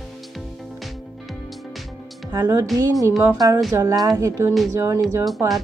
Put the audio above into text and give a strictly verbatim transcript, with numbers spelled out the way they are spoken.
হালধি, নিমখ আৰু জ্বলা সেইটো নিজৰ নিজৰ সোৱাদ।